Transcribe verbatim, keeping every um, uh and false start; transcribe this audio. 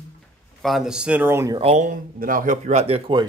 Find the center on your own, and then I'll help you write the equation.